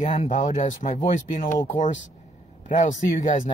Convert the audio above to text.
Again, apologize for my voice being a little coarse, but I will see you guys next.